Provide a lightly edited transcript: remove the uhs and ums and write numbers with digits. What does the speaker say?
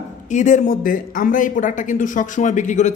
ঈদের মধ্যে আমরা এই প্রোডাক্টটা কিন্তু সবসময় বিক্রি করে।